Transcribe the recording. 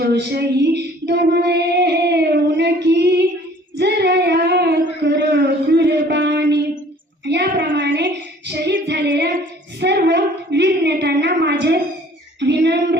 जो शहीद हुए हैं उनकी जरा याद करो कुर्बानी. याप्रमाणे शहीद झालेल्या सर्व वीर नेत्यांना माझे विनम्र.